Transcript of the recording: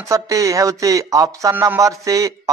ଆନ୍ସରଟି ହେଉଛି option number C.